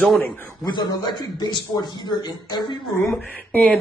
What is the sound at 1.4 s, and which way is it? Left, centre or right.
Speech, left.